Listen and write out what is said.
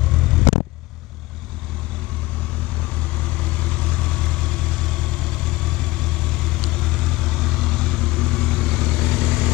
(no speech)